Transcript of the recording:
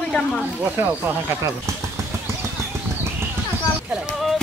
বসা পাহা কাটা।